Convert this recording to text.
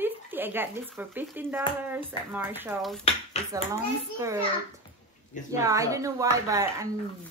I got this for $15 at Marshall's. It's a long skirt. Yeah, I don't know why, but I'm